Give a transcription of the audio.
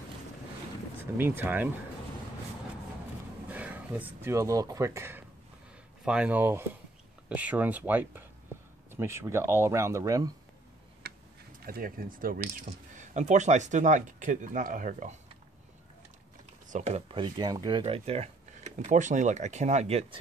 So in the meantime, let's do a little quick final assurance wipe to make sure we got all around the rim. I think I can still reach from. Unfortunately, I still not get not. Oh, here we go. Soak it up pretty damn good right there. Unfortunately, like I cannot get